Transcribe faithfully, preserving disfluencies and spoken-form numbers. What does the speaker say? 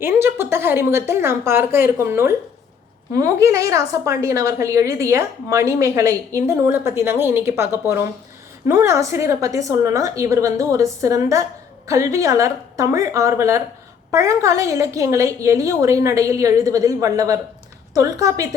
இன்று புத்தக அறிமுகத்தில் நாம் பார்க்க இருக்கும் நூல் முகிலை ராசபாண்டியன் அவர்கள் எழுதிய மணிமேகலை. இந்த நூலை பற்றி தாங்க இன்னைக்கு பார்க்க போகிறோம். நூல் ஆசிரியரை பற்றி சொல்லணும்னா இவர் வந்து ஒரு சிறந்த கல்வியாளர், தமிழ் ஆர்வலர், பழங்கால இலக்கியங்களை எளிய உரைநடையில் எழுதுவதில் வல்லவர். தொல்காப்பியத்திற்கு.